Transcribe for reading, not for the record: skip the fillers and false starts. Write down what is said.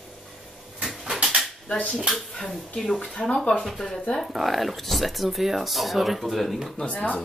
Det er skikkelig funky lukt her nå, bare sånn at dere vet det. Ja, jeg lukter svette som fy, altså. Sorry. Jeg har vært på trening, vet du, nesten. Ja. Så.